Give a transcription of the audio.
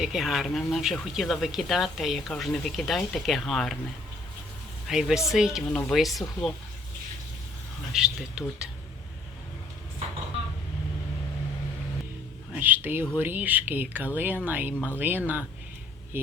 Яке гарне, вона вже хотіла викидати, я кажу, не викидай таке гарне. Хай висить, воно висохло. Бачите, тут. Бачите, і горішки, і калина, і малина.